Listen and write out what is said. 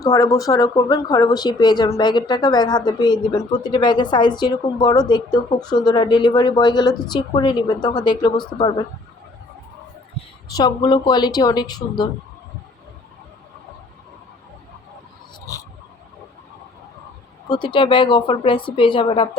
ঘরে বসে অর্ডার করবেন, ঘরে বসেই পেয়ে যাবেন। ব্যাগের টাকা ব্যাগ হাতে পেয়ে দিবেন। প্রতিটা ব্যাগের সাইজ যেরকম বড়, দেখতেও খুব সুন্দর। আর ডেলিভারি বয় গেলে তো চেক করে নেবেন, তখন দেখলে বুঝতে পারবেন। সবগুলো কোয়ালিটি অনেক সুন্দর। প্রতিটা ব্যাগ অফার প্রাইসে পেয়ে যাবেন আপনারা।